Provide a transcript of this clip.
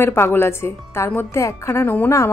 পাগল আছে, তার মধ্যে একখানা নমুনা।